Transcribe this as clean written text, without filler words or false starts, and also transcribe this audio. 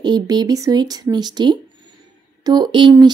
এই baby sweets মিষ্টি। তো এই